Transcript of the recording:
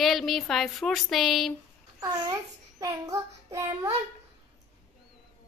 Tell me five fruits name. Orange, mango, lemon.